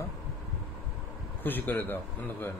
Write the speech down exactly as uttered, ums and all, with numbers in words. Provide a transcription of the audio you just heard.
খুশি করে দাও, বন্ধ করে।